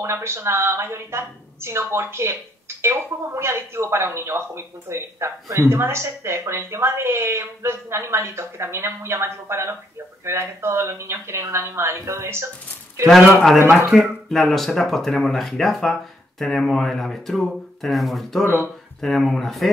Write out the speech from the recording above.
Una persona mayor y tal, sino porque es un juego muy adictivo para un niño, bajo mi punto de vista. Con el tema de ese estrés, con el tema de los animalitos, que también es muy llamativo para los críos, porque es verdad que todos los niños quieren un animal y todo eso. Claro, además que las losetas, pues tenemos la jirafa, tenemos el avestruz, tenemos el toro, tenemos una cebra.